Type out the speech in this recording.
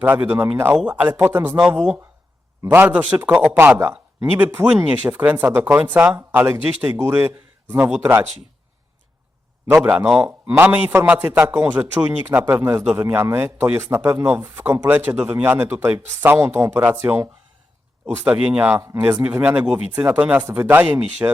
Prawie do nominału, ale potem znowu bardzo szybko opada. Niby płynnie się wkręca do końca, ale gdzieś tej góry znowu traci. Dobra, no mamy informację taką, że czujnik na pewno jest do wymiany. To jest na pewno w komplecie do wymiany tutaj z całą tą operacją ustawienia, wymiany głowicy. Natomiast wydaje mi się,